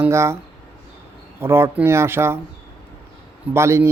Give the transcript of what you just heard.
ভাঙ্গা, রড নিয়ে আসা, বালি নিয়ে।